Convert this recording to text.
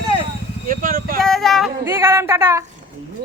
যা যা, দিয়ে গেলাম, টাটা।